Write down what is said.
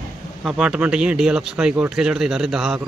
Apartment ये DLF sky court के जड़ते इधर दिखा।